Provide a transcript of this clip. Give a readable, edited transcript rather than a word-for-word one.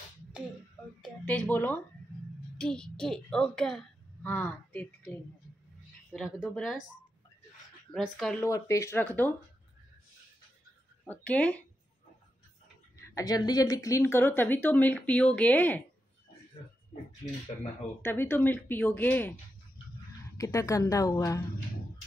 तेज बोलो। ठीक हो गया। हाँ, टीथ क्लीन हो। तो रख दो ब्रश, ब्रश कर लो और पेस्ट रख दो। ओके, और जल्दी जल्दी क्लीन करो, तभी तो मिल्क पियोगे। क्लीन करना हो। तभी तो मिल्क पियोगे। कितना गंदा हुआ।